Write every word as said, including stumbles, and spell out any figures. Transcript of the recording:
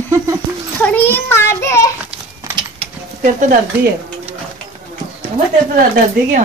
थोड़ी मार दे। तेरे तो डरदी है उमर, तेरे तो डरदी क्यों?